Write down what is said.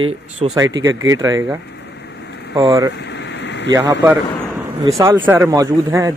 Society का gate रहेगा और यहाँ पर विशाल सर मौजूद हैं।